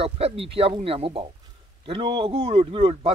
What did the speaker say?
ဖက်ပြီးဖျားဘူးနေမှာမဟုတ်ပါဘူး။ ဒီလိုအခုတို့ဒီလို။